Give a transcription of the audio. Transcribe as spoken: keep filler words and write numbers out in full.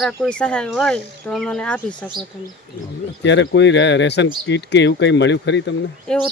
કોઈ સહાય હોય તો મને આપી શકો તમે. અત્યારે કોઈ રે- રેશન કીટ કે એવું કંઈ મળ્યું ખરી તમને? એવું.